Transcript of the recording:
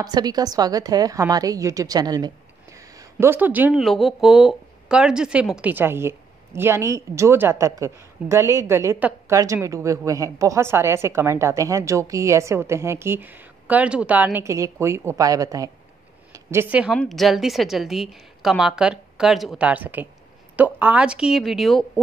आप सभी का स्वागत है हमारे YouTube channel में। दोस्तों, जिन लोगों को कर्ज से मुक्ति चाहिए, यानी जो जातक गले गले तक कर्ज में डूबे हुए हैं, बहुत सारे ऐसे कमेंट आते हैं जो कि ऐसे होते हैं कि कर्ज उतारने के लिए कोई उपाय बताएं जिससे हम जल्दी से जल्दी कमाकर कर्ज उतार सकें। तो आज की ये वीडियो।